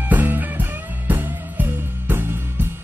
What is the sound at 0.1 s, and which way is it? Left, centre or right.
Music, right.